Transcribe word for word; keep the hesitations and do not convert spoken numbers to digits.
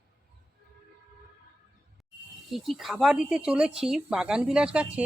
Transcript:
কি কি খাবার দিতে চলেছি বাগান বিলাস গাছে।